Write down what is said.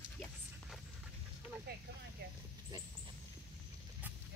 Yes. Come on. Okay, come on, Gab. Right.